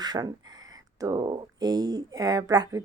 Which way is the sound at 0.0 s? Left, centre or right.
Centre.